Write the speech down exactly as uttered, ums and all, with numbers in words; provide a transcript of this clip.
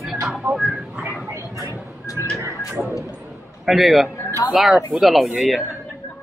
看这个拉二胡的老爷爷。